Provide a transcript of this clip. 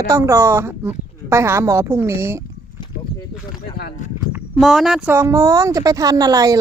ต้องรอไปหาหมอพรุ่งนี้ โอเคทุกคนไม่ทัน หมอนัด2 โมงจะไปทันอะไร